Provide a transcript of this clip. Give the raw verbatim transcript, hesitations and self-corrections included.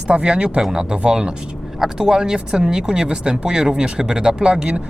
Nastawianiu pełna dowolność. Aktualnie w cenniku nie występuje również hybryda plug-in.